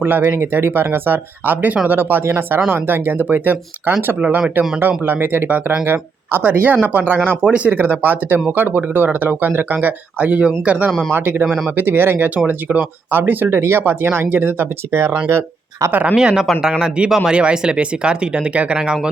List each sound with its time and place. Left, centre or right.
0.0 s speech: right
0.3 s speech: right
6.4 s speech: right
7.4 s speech: centre
7.7 s speech: right
11.4 s speech: centre
11.8 s speech: right
13.6 s speech: right
15.3 s speech: right
15.9 s speech: right
16.1 s speech: centre